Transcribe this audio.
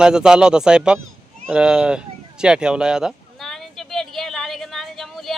माझा चालला होता स्वयंपाक, तर चहा ठेवलाय आता. नाण्याच्या भेट घ्यायला आले का नाण्याच्या मुली?